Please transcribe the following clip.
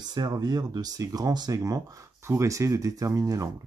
Servir de ces grands segments pour essayer de déterminer l'angle.